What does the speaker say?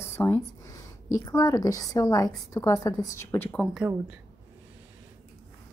E claro, deixa seu like se tu gosta desse tipo de conteúdo.